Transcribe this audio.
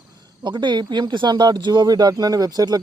ఒకటి pmkisan.gov.in అనే వెబ్సైట్లోకి.